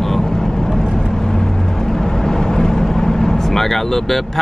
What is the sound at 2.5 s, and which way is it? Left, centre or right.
Vehicle, centre.